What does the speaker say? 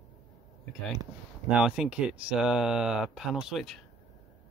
Okay, now I think it's a panel switch.